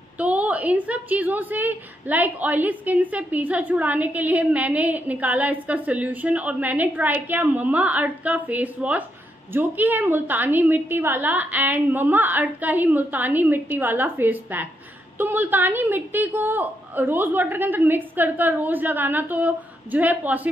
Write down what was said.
तो इन सब चीज़ों से like oily skin से पीछा छुड़ाने के लिए मैंने निकाला इसका सोल्यूशन और मैंने ट्राई किया ममा अर्थ का फेस वॉश, जो कि है मुल्तानी मिट्टी वाला, एंड ममा अर्थ का ही मुल्तानी मिट्टी वाला फेस पैक। तो मुल्तानी मिट्टी को रोज़ वाटर के अंदर मिक्स कर कर रोज़ लगाना तो जो है पॉसिबल।